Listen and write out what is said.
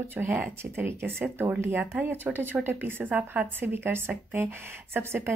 जो है अच्छी तरीके से तोड़ लिया था, या छोटे छोटे पीसेस आप हाथ से भी कर सकते हैं। सबसे पहले।